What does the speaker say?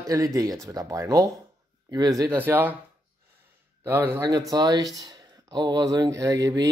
LED jetzt mit dabei, ne? Ihr seht das ja. Da wird das angezeigt. Aurasync RGB.